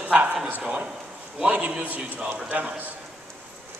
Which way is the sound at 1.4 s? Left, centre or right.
Right.